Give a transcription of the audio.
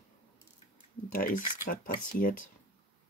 Da ist es gerade passiert.